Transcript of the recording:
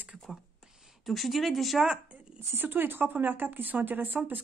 Quoi. Donc, je dirais déjà, c'est surtout les trois premières cartes qui sont intéressantes parce